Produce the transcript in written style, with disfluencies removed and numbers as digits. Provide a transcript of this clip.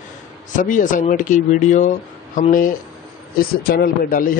सभी असाइनमेंट की वीडियो हमने इस चैनल पर डाली है।